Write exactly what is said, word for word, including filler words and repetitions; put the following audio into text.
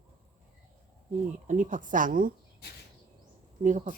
นี่ อันนี้ผักสัง นี่ก็ผัก